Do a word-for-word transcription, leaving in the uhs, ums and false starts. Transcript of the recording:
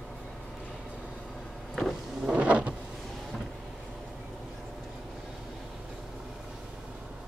(no speech)